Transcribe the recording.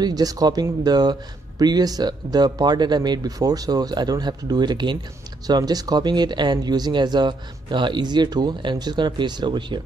Just copying the previous the part that I made before, so I don't have to do it again. So I'm just copying it and using as a easier tool, and I'm just going to paste it over here.